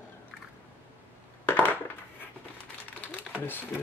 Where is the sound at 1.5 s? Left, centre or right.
Left.